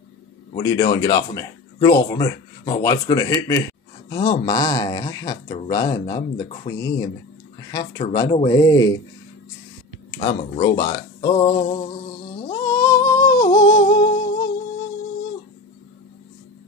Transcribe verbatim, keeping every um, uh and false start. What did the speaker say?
What are you doing? Get off of me. Get off of me. My wife's gonna hate me. Oh my, I have to run. I'm the queen. I have to run away. I'm a robot. Oh.